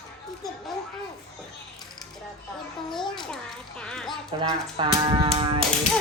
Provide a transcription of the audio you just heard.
ติดตรงนี้ กระต่าย